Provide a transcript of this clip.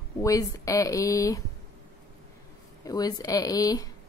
With a إيه؟ With a إيه؟